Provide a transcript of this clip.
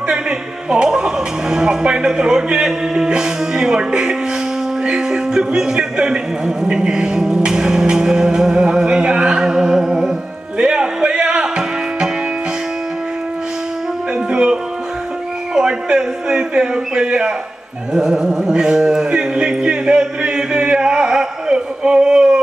ಓ ಅಪ್ಪಯ್ಯನ ಹತ್ರ ಹೋಗಿ ಈ ಹೊಟ್ಟೆ ತುಂಬಿಸ್ಕೊತಾನೆ. ಅಪ್ಪಯ್ಯ, ಲೇ ಅಪ್ಪಯ್ಯ, ನಂದು ಹೊಟ್ಟೆ ಹಸ್ತೈತೆ ಅಪ್ಪಯ್ಯ, ತಿನ್ಲಿಕ್ಕೆ ಏನಾದ್ರೂ ಇದೆಯಾ? ಓ.